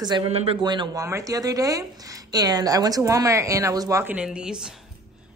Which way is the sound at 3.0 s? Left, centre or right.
Right.